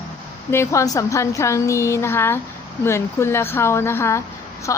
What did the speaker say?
ในความสัมพันธ์ครั้งนี้นะคะ เหมือนคุณและเขานะคะ เขา